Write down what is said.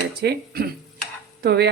છે. તો હવે.